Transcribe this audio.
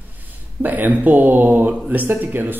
Beh, è un po' l'estetica è lo